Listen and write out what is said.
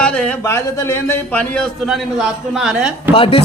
అదే బాధ్యత లేదే ఈ పని చేస్తున్నా, నిన్ను దాస్తున్నా అనే. పట్టి.